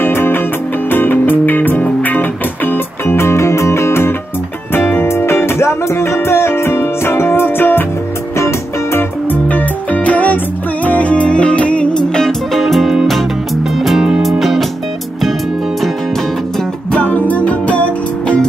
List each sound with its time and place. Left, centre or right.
0.0 s music: left
3.2 s music: left
4.7 s music: left
8.4 s music: left
9.3 s music: left; by 12.4 s centre
12.5 s music: centre
14.4 s music: centre
16.9 s music: left